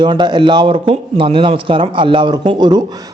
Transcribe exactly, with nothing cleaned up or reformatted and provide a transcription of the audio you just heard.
കണ്ട എല്ലാവർക്കും നന്ദി, നമസ്കാരം. എല്ലാവർക്കും ഒരു